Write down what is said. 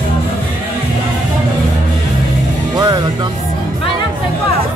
Ouais, la dame ci. Madame, c'est quoi?